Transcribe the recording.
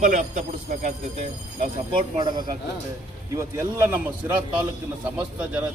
ವ್ಯಕ್ತಪಡಿಸ್ಬೇಕಾಗ್ತೈತೆ, ನಾವು ಸಪೋರ್ಟ್ ಮಾಡಬೇಕಾಗ್ತೈತೆ. ಇವತ್ತು ಎಲ್ಲ ನಮ್ಮ ಸಿರಾ ತಾಲೂಕಿನ ಸಮಸ್ತ ಜನ.